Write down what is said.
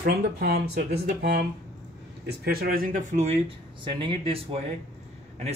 From the pump, so this is the pump, it's pressurizing the fluid, sending it this way, and it's